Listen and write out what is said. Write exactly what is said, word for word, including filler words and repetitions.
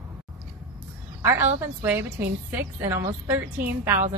Our elephants weigh between six and almost thirteen thousand.